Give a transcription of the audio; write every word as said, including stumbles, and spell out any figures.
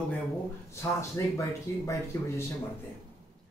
हैं वो snake bite की बाइट की वजह से मरते हैं।